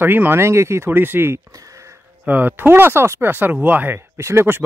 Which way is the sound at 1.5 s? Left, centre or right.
Right.